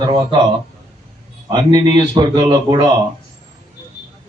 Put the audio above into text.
తర్వాత అన్ని నియోజకవర్గాల్లో కూడా.